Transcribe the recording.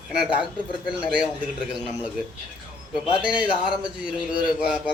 ஏன்னா doctor profile நிறையா வந்துக்கிட்டு இருக்குதுங்க நம்மளுக்கு. இப்போ பார்த்தீங்கன்னா இது ஆரம்பித்து 20.